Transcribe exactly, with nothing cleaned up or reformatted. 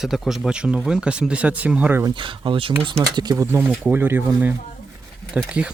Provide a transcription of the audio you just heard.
Це також бачу новинка, сімдесят сім гривень, але чомусь у нас тільки в одному кольорі вони. Таких.